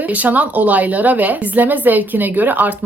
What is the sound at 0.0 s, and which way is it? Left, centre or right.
A woman's voice, right.